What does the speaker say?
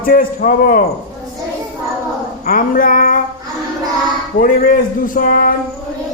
সচেষ্ট হব। আমরা পরিবেশ দূষণ।